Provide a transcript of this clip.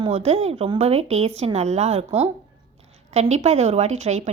போது ரொம்பவே டேஸ்ட்டு நல்லா இருக்கும். கண்டிப்பாக இதை ஒரு வாட்டி ட்ரை பண்ணி.